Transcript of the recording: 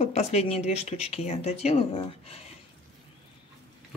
Вот последние две штучки я доделываю.